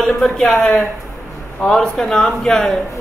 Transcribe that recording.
Number क्या है और उसका नाम क्या है।